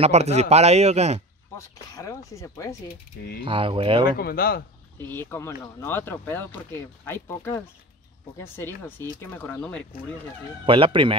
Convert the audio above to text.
¿Van a participar ahí o qué? Pues claro, si se puede, sí. Sí. Ah, huevo. ¿Recomendada? Sí, cómo no. No, otro pedo, porque hay pocas series así que mejorando Mercurios y así. Fue la primera.